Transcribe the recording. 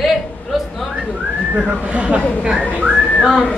Trouxe não, meu. Vamos.